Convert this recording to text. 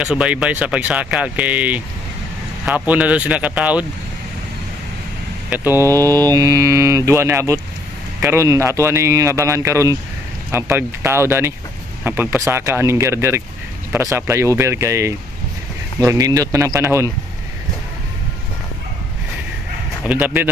Subaybay sa pagsaka kay hapon na daw sila kataod. Katong duwa na abot karon, ato aning abangan karon ang pagtaod ani, ang pagpasaka aning girder para sa flyover kay murag nindot man ang panahon. Update.